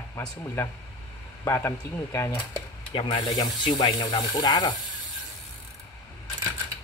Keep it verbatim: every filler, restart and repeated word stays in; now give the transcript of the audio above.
Mã số mười lăm, ba trăm chín mươi k nha. Dòng này là dòng siêu bền nồi đồng cổ đá rồi.